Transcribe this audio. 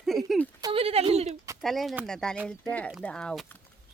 അവര് തലയിലിടും. തലയിലുണ്ട്, തലയിലത്തെ ഇത് ആവും.